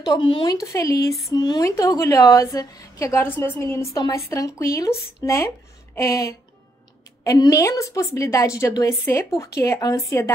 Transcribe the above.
Tô muito feliz, muito orgulhosa, que agora os meus meninos estão mais tranquilos, né? É menos possibilidade de adoecer, porque a ansiedade.